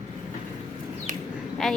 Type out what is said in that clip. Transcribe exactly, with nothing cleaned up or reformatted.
And